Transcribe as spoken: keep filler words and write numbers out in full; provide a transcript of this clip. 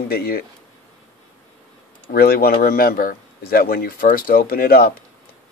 That you really want to remember is that when you first open it up,